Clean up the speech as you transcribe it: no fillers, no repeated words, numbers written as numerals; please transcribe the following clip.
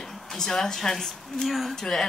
It's your last chance. Yeah. To the end.